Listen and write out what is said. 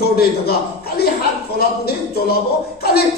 Te thaka, khali hat khola tu de cholabo, khali.